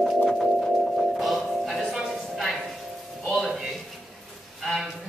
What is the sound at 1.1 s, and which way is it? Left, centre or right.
Music, centre.